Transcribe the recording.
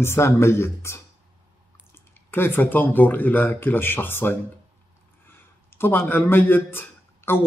إنسان ميت، كيف تنظر إلى كلا الشخصين؟ طبعا الميت.